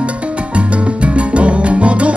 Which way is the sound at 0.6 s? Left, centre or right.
Right.